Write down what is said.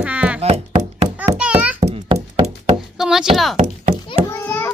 Hà. Có món gì lo?